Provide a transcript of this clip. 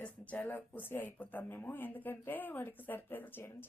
చాలా ఖుషి అయిపోతాం మేము, ఎందుకంటే వాడికి సర్ప్రైజ్ చేయడం.